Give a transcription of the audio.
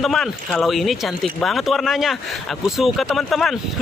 Teman, kalau ini cantik banget warnanya. Aku suka teman-teman.